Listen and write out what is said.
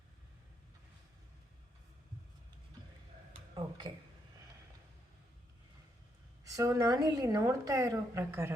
Okay, so ನಾನಿಲ್ಲಿ ನೋಡ್ತಾ ಇರೋ ಪ್ರಕಾರ.